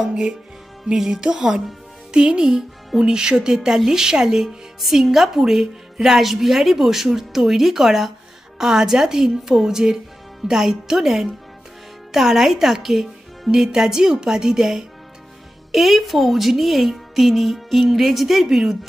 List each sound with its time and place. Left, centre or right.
0.1 s music: right
0.9 s speech: centre
1.2 s speech: right
3.7 s a woman's voice: centre
15.7 s a woman's voice: centre